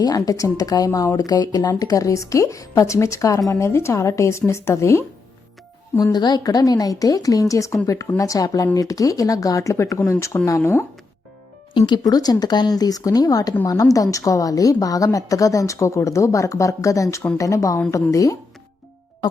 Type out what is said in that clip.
అంటే చింతకాయ, మామిడికాయ ఇలాంటి కర్రీస్కి పచ్చిమిర్చి కారం అనేది చాలా టేస్ట్ని ఇస్తుంది. ముందుగా ఇక్కడ నేనైతే క్లీన్ చేసుకుని పెట్టుకున్న చేపలన్నిటికీ ఇలా ఘాట్లు పెట్టుకుని ఉంచుకున్నాను. ఇంక ఇప్పుడు చింతకాయలను తీసుకుని వాటిని మనం దంచుకోవాలి. బాగా మెత్తగా దంచుకోకూడదు, బరక బరకగా దంచుకుంటేనే బాగుంటుంది.